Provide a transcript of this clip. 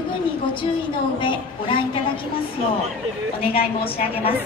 分にご注意の上ご覧いただきますようお願い申し上げます。